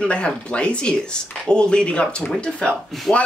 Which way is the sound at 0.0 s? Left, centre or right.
Left.